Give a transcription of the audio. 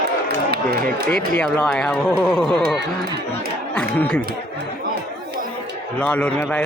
เบรกติดเรียบร้อยครับ โอ้โห รอลุ้นกันไป